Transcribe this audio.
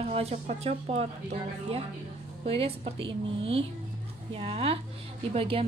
Copot-copot tuh ya. Kulitnya seperti ini ya. Di bagian